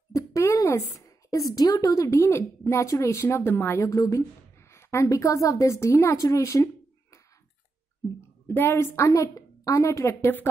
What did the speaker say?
The paleness is due to the denaturation of the myoglobin, and because of this denaturation, there is unattractive